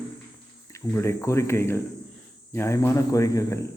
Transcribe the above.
உங்களுடைய கோரிக்கைகள் நியாயமான கோரிக்கைகள்.